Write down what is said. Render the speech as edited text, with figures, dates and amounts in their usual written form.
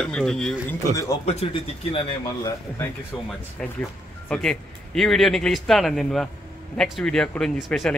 Meeting you. ಇಂಕೊಂದು opportunity ತಿಕ್ಕಿನಾನೆ Malla. Thank you so much. Thank you. Okay, ಈ video ನಿಕ್ಲೆ ಇಷ್ಟ ಆನಂದಿನ್ವಾ next video ಕೂಡ ಒಂಜಿ ಸ್ಪೆಷಲ್.